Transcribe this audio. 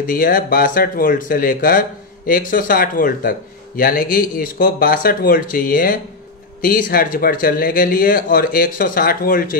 दिया है 62 वोल्ट से लेकर 160 वोल्ट तक, यानी कि इसको 62 वोल्ट चाहिए 30 हर्ट्ज पर चलने के लिए और 160 वोल्ट।